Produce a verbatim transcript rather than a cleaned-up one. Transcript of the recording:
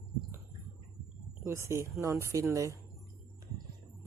ดูสิ นอนฟินเลย